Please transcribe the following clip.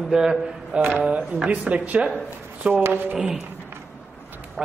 In this lecture. So.